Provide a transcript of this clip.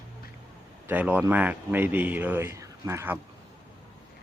ใจร้อนมากไม่ดีเลยนะครับ